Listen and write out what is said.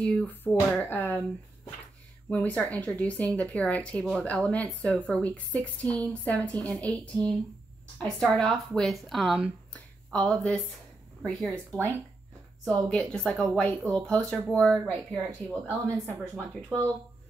Do for when we start introducing the periodic table of elements. So for week 16, 17, and 18, I start off with all of this right here is blank. So I'll get just like a white little poster board, write periodic table of elements, numbers 1 through 12.